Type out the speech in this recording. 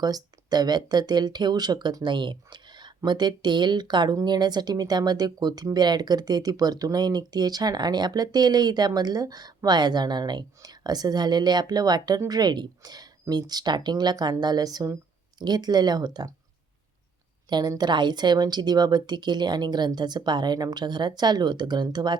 तव्यात तर तेल ठेवू शकत नाही आहे. मग ते तेल काढून घेण्यासाठी मी त्यामध्ये कोथिंबीर ॲड करते, ती परतूनही निघते छान आणि आपलं तेलही त्यामधलं वाया जाणार नाही. असं झालेलं आहे आपलं वाटण रेडी. मी स्टार्टिंगला कांदा लसूण घेतलेला होता. त्यानंतर आईसाहेबांची दिवाबत्ती केली आणि ग्रंथाचं पारायण आमच्या घरात चालू होतं. ग्रंथ.